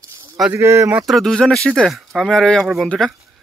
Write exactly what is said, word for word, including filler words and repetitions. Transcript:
আজকে মাত্র দুজনের শীতে, আমি আর এই আমার বন্ধুটা।